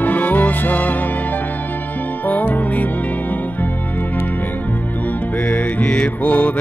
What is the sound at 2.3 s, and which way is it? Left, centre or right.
Music, left.